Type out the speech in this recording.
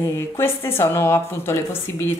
Queste sono appunto le possibilità.